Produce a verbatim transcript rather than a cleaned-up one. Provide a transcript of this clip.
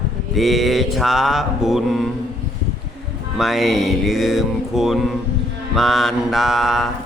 เดชะบุญ ไม่ลืมคุณมารดา